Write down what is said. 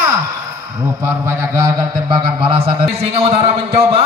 Rupa-rupanya gagal tembakan balasan dari Singa Utara mencoba.